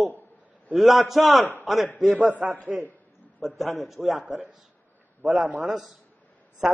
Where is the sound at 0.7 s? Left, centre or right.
Centre.